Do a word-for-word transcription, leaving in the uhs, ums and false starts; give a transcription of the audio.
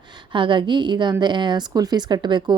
ಹಾಗಾಗಿ ಈಗ ಒಂದು ಸ್ಕೂಲ್ ಫೀಸ್ ಕಟ್ಟಬೇಕು.